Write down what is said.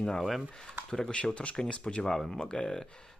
Którego się troszkę nie spodziewałem. Mogę.